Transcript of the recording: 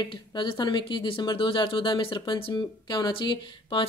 राजस्थान में 21 दिसंबर 2014 में सरपंच क्या होना चाहिए? 5।